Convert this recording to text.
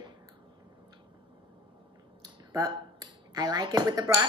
But I like it with the broth.